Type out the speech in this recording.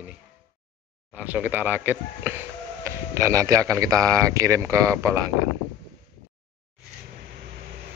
Ini langsung kita rakit dan nanti akan kita kirim ke pelanggan.